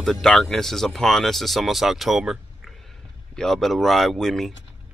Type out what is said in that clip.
The darkness is upon us. It's almost October. Y'all better ride with me.